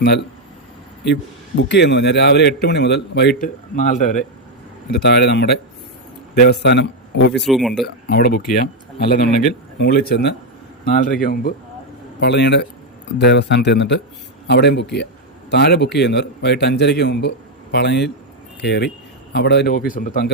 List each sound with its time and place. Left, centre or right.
0.0 s a man's voice: left
3.4 s speech: left
4.9 s a man's voice: left
7.3 s speech: centre
8.0 s a man's voice: left